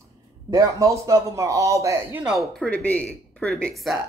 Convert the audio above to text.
Most of them are all that, you know, pretty big size.